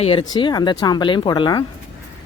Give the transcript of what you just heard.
எரித்து அந்த சாம்பலையும் போடலாம்.